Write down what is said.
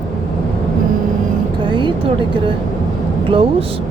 கை துடைக்கிற gloves.